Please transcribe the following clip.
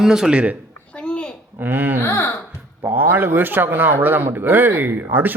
ஒன்று சொல்லிடு. பாலை வேஸ்ட் ஆக்குனா அவ்வளோதான் மட்டும். ஏய், அடிச்சு.